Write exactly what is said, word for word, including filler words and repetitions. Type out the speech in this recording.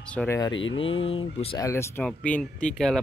Sore hari ini bus L S Nopin tiga.